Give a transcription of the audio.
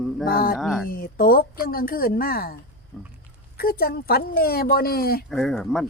บาดนี้ตกจั่งกลางคืนมา คือจั่งฝันแน่บ่แน่ เออ มัน